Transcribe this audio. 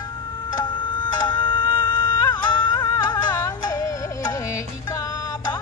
いか。